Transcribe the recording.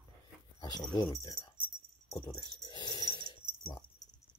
遊ぶみたいなことです。まあ。